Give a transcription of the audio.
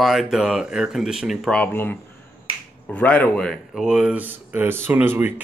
The air conditioning problem right away. It was as soon as we